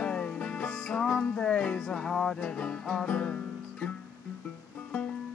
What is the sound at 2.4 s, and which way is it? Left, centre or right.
Music, centre.